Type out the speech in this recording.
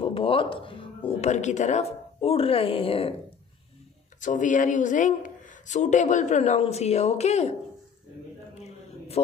वो बहुत ऊपर की तरफ उड़ रहे हैं। So we are using suitable pronouns here, okay.